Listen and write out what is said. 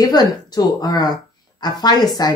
Given to a fire sign.